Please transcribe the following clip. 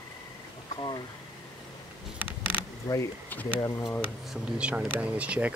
A car right there. I don't know if some dude's trying to bang his chick.